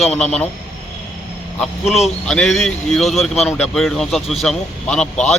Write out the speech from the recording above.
ఉన్నాం మనం. హక్కులు అనేది ఈ రోజు వరకు మనం 77 సంవత్సరాలు చూసాము. మన బాధ్యత.